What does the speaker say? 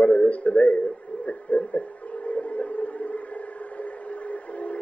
What it is today.